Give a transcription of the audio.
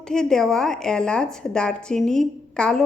দেওয়া এলাচ, দারচিনি, কালো।